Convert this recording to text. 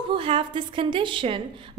Who have this condition